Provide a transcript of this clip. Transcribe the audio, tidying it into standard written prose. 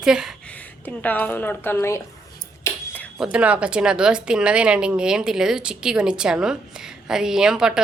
తింటా ఉన్నాడు కన్నయ్య. పొద్దున ఒక చిన్న దోశ తిన్నదేనండి, ఇంకేం తినలేదు. చిక్కీ కొనిచ్చాను, అది ఏం పట్టు.